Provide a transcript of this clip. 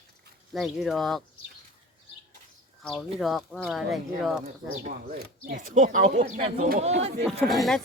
ได้อยู่ดอก เขาอยู่ดอกว่าได้อยู่ดอก โซ่เอาแม่โซ่ แม่